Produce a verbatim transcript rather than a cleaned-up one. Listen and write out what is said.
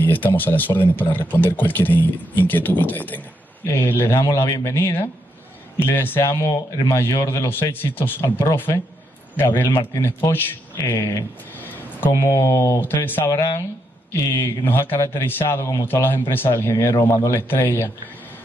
Y estamos a las órdenes para responder cualquier inquietud que ustedes tengan. Eh, les damos la bienvenida y le deseamos el mayor de los éxitos al profe Gabriel Martínez Poch. Eh, como ustedes sabrán, y nos ha caracterizado como todas las empresas del ingeniero Manuel Estrella,